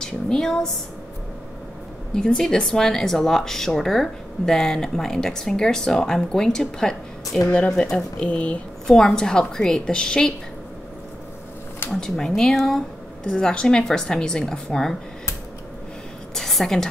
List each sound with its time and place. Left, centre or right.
0.0 s a woman's voice: centre
2.1 s speech: centre
8.3 s a sound: centre
8.8 s speech: centre
11.9 s speech: centre
16.3 s a sound: centre